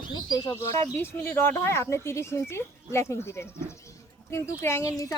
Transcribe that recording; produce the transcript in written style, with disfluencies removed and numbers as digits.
আপনি সেই সব রড 20 মিলি রড হয়, আপনি 30 ইঞ্চি ল্যাপিং দিবেন। কিন্তু ক্র্যাঙের নিচে।